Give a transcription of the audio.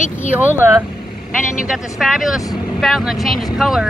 Lake Eola, and then you've got this fabulous fountain that changes color.